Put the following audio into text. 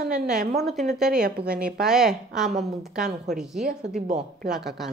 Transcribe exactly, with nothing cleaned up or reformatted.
Ναι, ναι, μόνο την εταιρεία που δεν είπα. Ε, άμα μου κάνουν χορηγία θα την πω. Πλάκα κάνω.